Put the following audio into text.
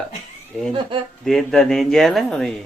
ఏం దాన్ని ఏం చేయాలి?